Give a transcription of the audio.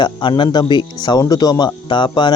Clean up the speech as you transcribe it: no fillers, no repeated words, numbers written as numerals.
Annan Thampi, sound Thoma, Thappana.